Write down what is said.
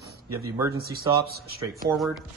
You have the emergency stops, straightforward.